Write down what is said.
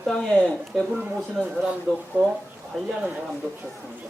땅에 애불 모시는 사람도 없고 관리하는 사람도 없었습니다.